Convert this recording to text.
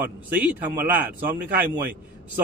ศรีธรรมราชซ้อมในค่ายมวยส.